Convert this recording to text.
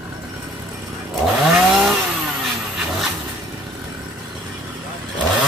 (no speech)